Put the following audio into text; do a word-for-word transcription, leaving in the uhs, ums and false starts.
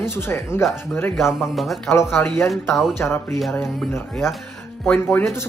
Ini susah ya? Enggak, sebenarnya gampang banget kalau kalian tahu cara pelihara yang bener ya. Poin-poinnya tuh.